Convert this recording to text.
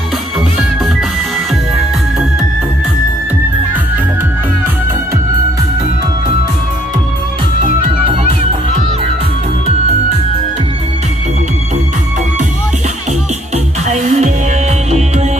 Anh đến quê.